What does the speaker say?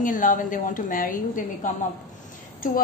In love and they want to marry you. They may come up towards.